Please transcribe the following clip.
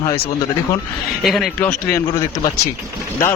হয়েছে। বন্ধুরা দেখুন, এখানে একটি অস্ট্রেলিয়ান গরু দেখতে পাচ্ছি। দারুণ।